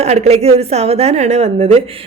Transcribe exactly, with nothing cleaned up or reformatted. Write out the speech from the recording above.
അടുക്കളയ്ക്ക് ഒരു സാവധാനമാണ് വന്നത്.